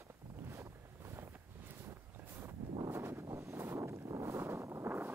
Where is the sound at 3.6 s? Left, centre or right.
Right.